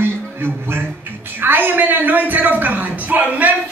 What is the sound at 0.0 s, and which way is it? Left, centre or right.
Music, right.